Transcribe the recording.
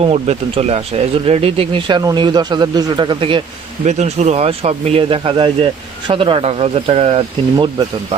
মোট বেতন চলে আসে। একজন রেডিও টেকনিশিয়ান উনিও 10,200 টাকা থেকে বেতন শুরু হয়। সব মিলিয়ে দেখা যায় যে 17-18 হাজার টাকা তিনি মোট বেতন পান।